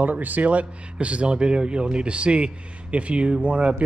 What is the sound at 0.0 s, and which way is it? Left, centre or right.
Speech, right.